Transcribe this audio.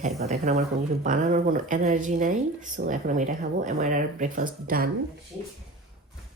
কথা, এখন আমার কোনো কিছু বানানোর কোনো এনার্জি নাই। সো এখন আমি এটা খাবো। আমার আর ব্রেকফাস্ট ডান।